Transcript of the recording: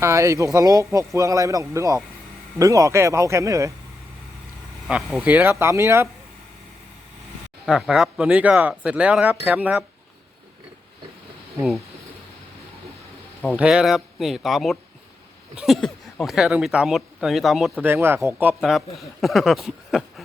ไอ้พวกสโลกพวกเฟืองอะไรไม่ต้องดึงออก ดึงออกแค่เพลา cam ไม่เหรอ อ่ะโอเคนะครับ ตามนี้นะครับ อ่ะนะครับตอนนี้ก็เสร็จแล้วนะครับ cam นะครับ ของแท้นะครับ นี่ตามด ของแท้ต้องมีตามดต้องมีตามดแสดงว่าของก๊อปนะครับ